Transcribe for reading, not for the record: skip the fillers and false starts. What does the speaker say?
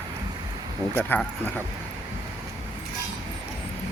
หมูกระทะนะครับ